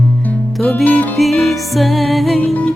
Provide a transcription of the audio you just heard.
Тобі пісень.